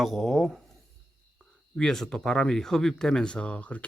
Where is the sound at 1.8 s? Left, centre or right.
Centre.